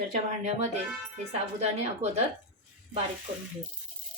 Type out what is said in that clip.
मिक्सरच्या भांड्यामध्ये हे साबुदाणे अगोदर बारीक करून घेऊ.